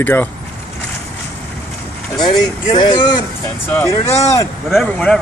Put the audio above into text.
You go. Ready? Get it done. Tense up. Get her done. Whatever, whenever.